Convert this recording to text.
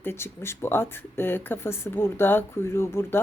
Çıkmış bu at. Kafası burada, kuyruğu burada.